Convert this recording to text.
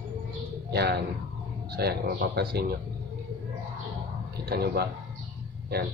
Yan. So, ayan, kung mapapansin nyo. Kita nyo ba? Yan.